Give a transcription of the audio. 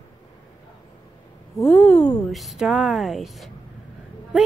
Ooh, stars.